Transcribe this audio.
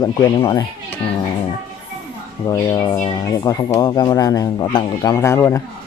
Bản quyền những ngọn này. Rồi những con không có camera này có tặng camera luôn á.